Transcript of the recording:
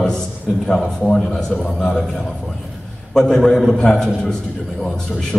I was in California, and I said, well, I'm not in California. But they were able to patch into a studio, make a long story short.